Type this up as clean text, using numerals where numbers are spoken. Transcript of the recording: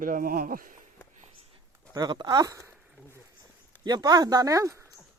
Bila mga ka. Taga ah. Yan pa, daan na yan.